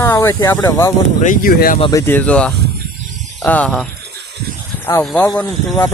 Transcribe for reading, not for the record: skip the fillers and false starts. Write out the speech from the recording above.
હવેથી આપણે વાવવાનું રહી ગયું છે આમાં બધી. જો આ, હા, આ વાવવાનું તો આપણે.